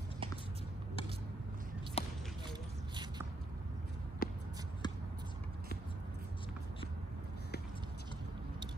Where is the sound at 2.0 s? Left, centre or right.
Centre.